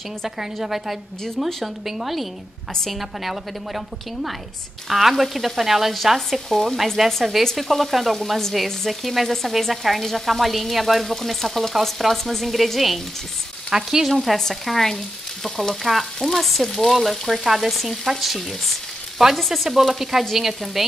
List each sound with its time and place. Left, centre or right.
0.7 s sizzle: centre
6.5 s speech: centre
7.1 s sizzle: centre
13.7 s frying: centre
14.0 s sizzle: centre